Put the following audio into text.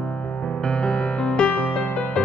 (no speech)